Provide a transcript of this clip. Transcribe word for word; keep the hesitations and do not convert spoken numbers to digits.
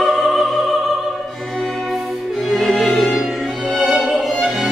(no speech)